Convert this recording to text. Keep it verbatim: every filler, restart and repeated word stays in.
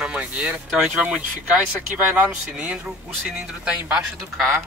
Na mangueira. Então a gente vai modificar, isso aqui vai lá no cilindro, o cilindro tá embaixo do carro.